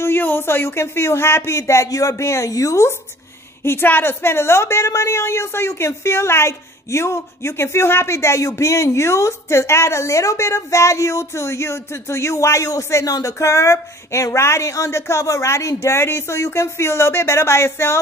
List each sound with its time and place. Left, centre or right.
0.0 s a woman's voice: left
3.6 s a woman's voice: left